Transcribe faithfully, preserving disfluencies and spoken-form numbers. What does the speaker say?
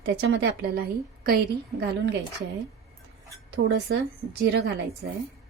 त्याच्यामध्ये आपल्याला ही कैरी घालून घ्यायची आहे. थोडंसं जिरं घालायचं आहे.